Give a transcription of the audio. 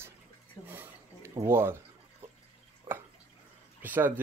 Вот. 59.